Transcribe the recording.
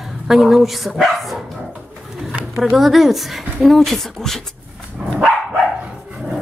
Они научатся кушать. Проголодаются и научатся кушать.